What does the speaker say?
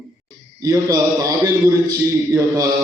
ఈ యొక్క తాబేలు గురించి, ఈ యొక్క